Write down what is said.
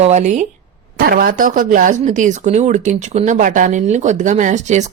తర్వాత ఒక గ్లాసును తీసుకుని ఉడికించుకున్న బఠానీల్ని కొద్దిగా మ్యాష్.